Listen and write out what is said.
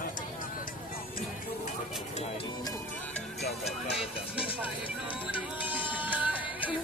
เจ้าแบบเจ้าประจำ